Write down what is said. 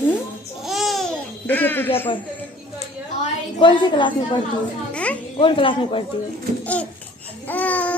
देखिए पूजा पर कौन सी क्लास में पढ़ती है? कौन क्लास में पढ़ती है?